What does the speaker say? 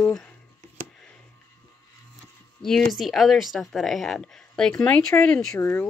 use the other stuff that I had. Like, my tried and true.